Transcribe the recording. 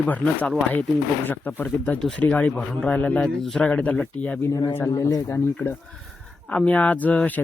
भरणं चालू आहे. तुम्ही बघू शकता, प्रदीपदा दुसरी गाडी भरून राहिलेला आहे. दुसऱ्या गाडीत आपला टिया बी नेणं चाललेलं आहे. आणि इकडं आम्ही आज.